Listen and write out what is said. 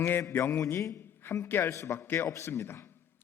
명운이 함께할 수밖에 없습니다.